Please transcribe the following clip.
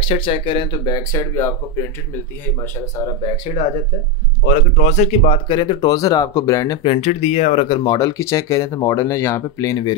Side check करें तो back side भी आपको प्रिंटेड मिलती है, माशाल्लाह सारा बैक साइड आ जाता है। और अगर ट्राउज़र की बात करें तो ट्राउज़र आपको ब्रांड ने प्रिंटेड दी है। और अगर मॉडल की चेक करें तो मॉडल ने यहाँ पे प्लेन वेयर।